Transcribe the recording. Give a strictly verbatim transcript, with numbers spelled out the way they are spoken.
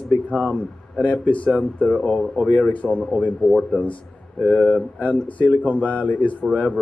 Become an epicenter of, of Ericsson of importance. Uh, and Silicon Valley is forever.